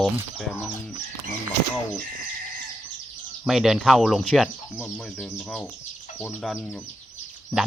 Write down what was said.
แต่มันบ่เข้า ไม่เดินเข้าลงเชือด ไม่เดินเข้า คนดันกับ ดัน